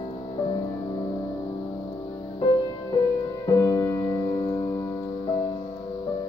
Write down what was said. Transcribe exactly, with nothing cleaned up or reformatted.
(no speech)